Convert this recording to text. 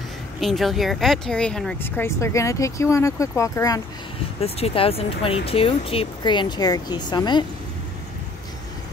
Angel here at Terry Henricks Chrysler, going to take you on a quick walk around this 2022 Jeep Grand Cherokee Summit.